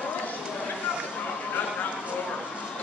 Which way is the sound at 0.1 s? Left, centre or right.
Left.